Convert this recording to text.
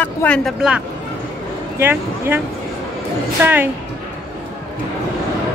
Black one, the black. Yeah. Try.